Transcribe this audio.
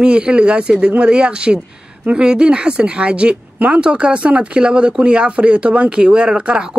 Xilligaas ee degmada Yaaqshiid, Muxyidiin Xasan Xaaji. Maantaoo kale sanadkii 2014-kii weerar qarax.